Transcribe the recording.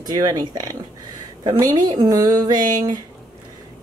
Do anything. But maybe moving